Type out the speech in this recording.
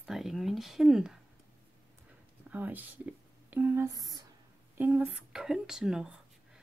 Da irgendwie nicht hin. Aber irgendwas könnte noch.